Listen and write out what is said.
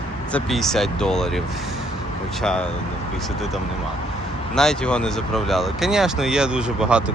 За 50 доларів. Хоча, ну, 50 там нема. Навіть його не заправляли. Звісно, є дуже багато.